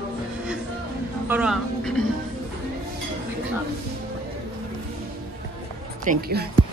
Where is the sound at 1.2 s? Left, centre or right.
Centre.